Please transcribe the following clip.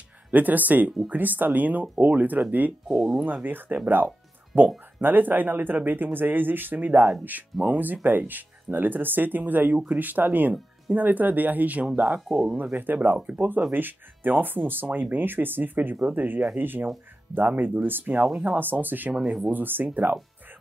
Letra C, o cristalino, ou letra D, coluna vertebral. Bom, na letra A e na letra B temos aí as extremidades, mãos e pés. Na letra C temos aí o cristalino. E na letra D a região da coluna vertebral, que por sua vez tem uma função aí bem específica de proteger a região da medula espinhal em relação ao sistema nervoso central.